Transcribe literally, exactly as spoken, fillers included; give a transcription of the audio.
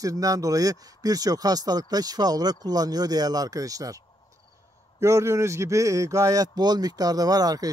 Dolayı birçok hastalıkta şifa olarak kullanılıyor değerli arkadaşlar. Gördüğünüz gibi gayet bol miktarda var arkadaşlar.